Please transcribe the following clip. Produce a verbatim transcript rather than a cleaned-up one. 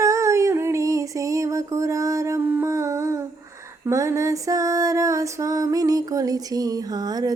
సేవకురారమ్మా, మనసారా స్వామిని కొలిచి హార.